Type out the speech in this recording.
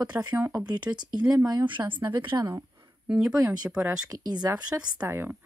Potrafią obliczyć, ile mają szans na wygraną. Nie boją się porażki i zawsze wstają.